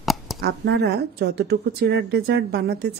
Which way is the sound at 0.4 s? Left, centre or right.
Right.